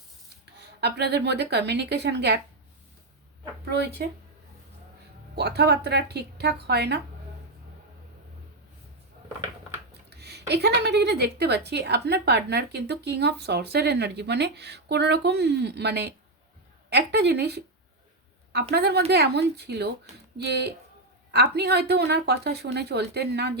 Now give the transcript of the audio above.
আপনাদের মধ্যে communication gap রয়েছে, কথাবার্তা ঠিকঠাক হয় না। এখানে আমি একটা জিনিস দেখতে পাচ্ছি, আপনার পার্টনার কিন্তু কিং অফ সর্সের এনার্জি, মানে কোনো রকম মানে একটা জিনিস আপনাদের মধ্যে এমন ছিল যে আপনি হয়তো ওনার কথা শুনে চলতেন না।